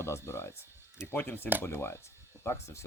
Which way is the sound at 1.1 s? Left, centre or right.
Left.